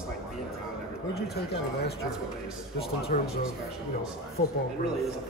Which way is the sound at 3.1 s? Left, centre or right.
Left.